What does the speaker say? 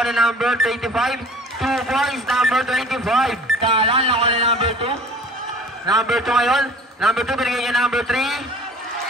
Number 25. 2 points, number 25. Kalan, nakuha ni number 2. Number 2 ngayon. Number 2, binigay niya number 3.